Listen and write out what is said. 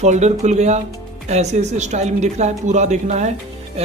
Folder खुल गया, ऐसे ऐसे स्टाइल में दिख रहा है, पूरा देखना है।